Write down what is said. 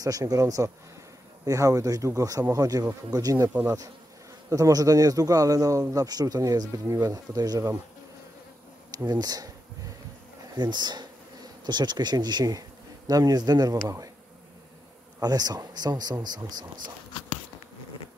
Strasznie gorąco. Jechały dość długo w samochodzie, bo godzinę ponad. No to może to nie jest długo, ale no dla pszczół to nie jest zbyt miłe, podejrzewam. Więc troszeczkę się dzisiaj na mnie zdenerwowały. Ale są, są, są, są, są, są.